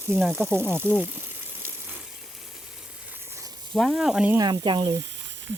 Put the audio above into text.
อีกหน่อยก็คงออกลูก ว้าว อันนี้งามจังเลย